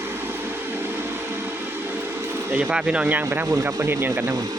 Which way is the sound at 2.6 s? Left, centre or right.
Centre.